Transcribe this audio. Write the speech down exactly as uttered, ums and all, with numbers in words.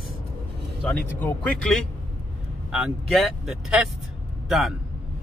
So I need to go quickly and get the test done.